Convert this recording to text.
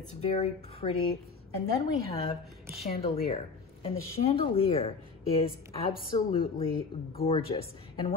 It's very pretty. And then we have chandelier. And the chandelier is absolutely gorgeous. And